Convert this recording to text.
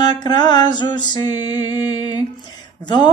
κράζουσι.